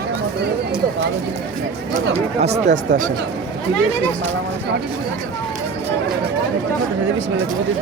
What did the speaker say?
আস্তে আস্তে আসেন।